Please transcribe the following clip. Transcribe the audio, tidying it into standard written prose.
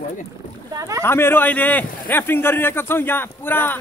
हामीहरू अहिले राफ्टिङ गरिरहेका छौँ। यहाँ पुरा।